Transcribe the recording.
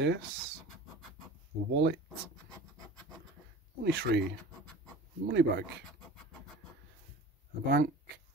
This, a wallet, money tree, money bag, a bank.